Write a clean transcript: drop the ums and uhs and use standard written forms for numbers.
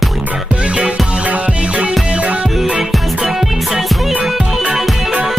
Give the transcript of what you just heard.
Work it harder, make it better, do it faster, makes us stronger more than ever.